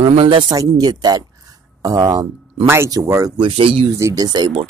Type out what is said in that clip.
Unless I can get that mic to work, which they usually disable.